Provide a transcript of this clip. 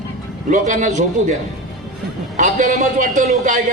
लोकांना झोपू द्या. आपल्याला मग वाटतं लोक.